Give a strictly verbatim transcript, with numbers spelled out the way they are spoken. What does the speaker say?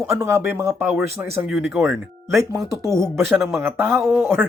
Kung ano nga ba yung mga powers ng isang unicorn. Like, mangtutuhog ba siya ng mga tao or